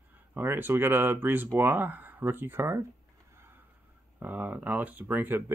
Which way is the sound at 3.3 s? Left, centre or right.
Right.